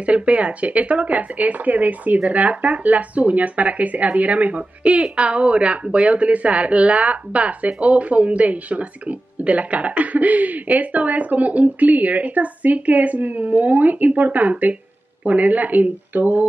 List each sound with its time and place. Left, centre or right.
0.0 s speech: right